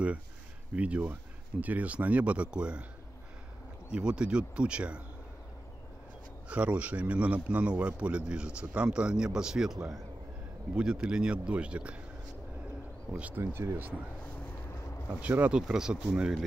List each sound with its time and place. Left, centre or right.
0.7 s speech: right
3.9 s a man's voice: centre
6.5 s a man's voice: right
13.1 s speech: right
13.5 s speech: right
14.7 s a sound: left
15.2 s speech: right
15.5 s a man's voice: centre